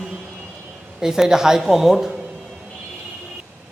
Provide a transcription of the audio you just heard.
এই সাইডে high commode.